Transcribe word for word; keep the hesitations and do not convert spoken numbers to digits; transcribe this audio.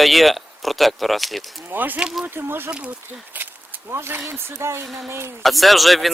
Є протектора слід. Може бути, може бути. Може, він сюди і на неї. А це вже він.